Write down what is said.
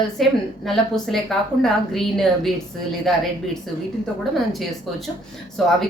Same నల్ల పూసలే కాకుండా green beads లేదా రెడ్ బీడ్స్ వీటితో కూడా మనం చేసుకోవచ్చు. సో అవి.